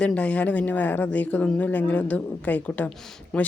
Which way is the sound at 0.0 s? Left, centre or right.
Centre.